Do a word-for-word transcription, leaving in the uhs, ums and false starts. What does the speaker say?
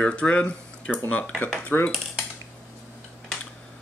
Thread, careful not to cut the throat.